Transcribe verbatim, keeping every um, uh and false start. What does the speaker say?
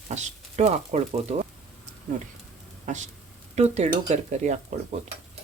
ಅಷ್ಟು ಹಾಕ್ಕೊಳ್ಬೋದು. ನೋಡಿ, ಅಷ್ಟು ತೆಳು ಗರ್ಗರಿ ಹಾಕ್ಕೊಳ್ಬೋದು.